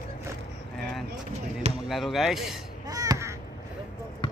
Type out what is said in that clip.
Ayan, pwede na maglaro, guys.